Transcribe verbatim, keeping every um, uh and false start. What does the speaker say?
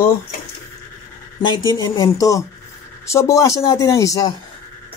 nineteen millimeters to. So, bawasan natin ang isa.